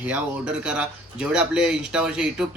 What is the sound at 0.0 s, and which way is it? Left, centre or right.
Speech, centre.